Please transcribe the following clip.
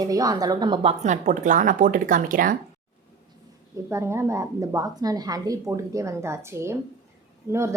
தேவையோ அந்த அளவுக்கு நம்ம பாக்ஸ் not போட்டுக்கலாம். நான் போட்டுட்டு காமிக்கிறேன். இப்போ பாருங்கள், நம்ம இந்த box not handle போட்டுக்கிட்டே வந்தாச்சு. இன்னொரு.